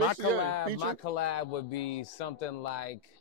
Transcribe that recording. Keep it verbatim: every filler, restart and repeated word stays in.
My collab, my collab would be something like.